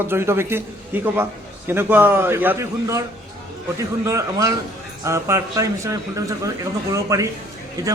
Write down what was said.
জড়িত ব্যক্তি, কি ক'বা, কেনেকুৱা ইয়াত? অতি সুন্দৰ, অতি সুন্দৰ। আমাৰ পাৰ্ট টাইম হিচাপে, ফুল টাইম হিচাপে এই কামটো কৰিব পাৰি। এতিয়া।